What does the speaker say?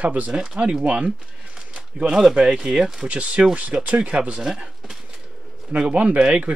Covers in it, only one. We've got another bag here which is sealed, which has got two covers in it. And I've got one bag.